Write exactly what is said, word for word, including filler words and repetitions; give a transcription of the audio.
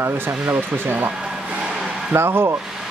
就显示这个图形了。然后。